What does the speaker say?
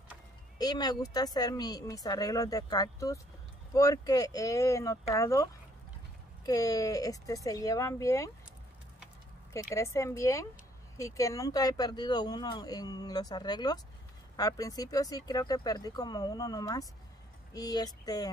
Y me gusta hacer mis arreglos de cactus porque he notado que se llevan bien, que crecen bien y que nunca he perdido uno en los arreglos. Al principio sí creo que perdí como uno nomás. Y